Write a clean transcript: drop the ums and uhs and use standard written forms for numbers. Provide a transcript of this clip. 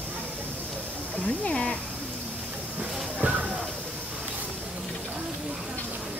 すごいね。